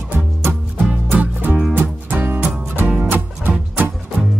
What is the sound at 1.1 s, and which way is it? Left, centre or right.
Music, right.